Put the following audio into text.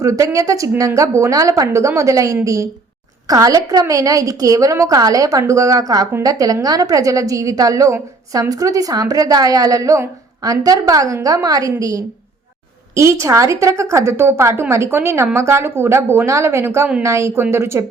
కృతజ్ఞత చిహ్నంగా బోనాల పండుగ మొదలైంది. కాలక్రమేణా ఇది కేవలం ఒక ఆలయ పండుగగా కాకుండా తెలంగాణ ప్రజల జీవితాల్లో, సంస్కృతి సాంప్రదాయాలలో అంతర్భాగంగా మారింది. ఈ చారిత్రక కథతో పాటు మరికొన్ని నమ్మకాలు కూడా బోనాల వెనుక ఉన్నాయి. కొందరు.